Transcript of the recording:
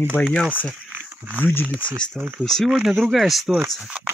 Не боялся выделиться из толпы. Сегодня другая ситуация.